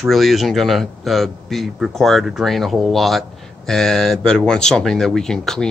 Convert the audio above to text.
Really isn't going to be required to drain a whole lot, but it wants something that we can clean.